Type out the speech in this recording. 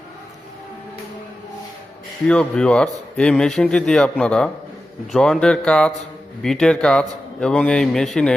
প্রিয় ভিউয়ার্স, এই মেশিনটি দিয়ে আপনারা জয়েন্টের কাজ, বিটের কাজ এবং এই মেশিনে।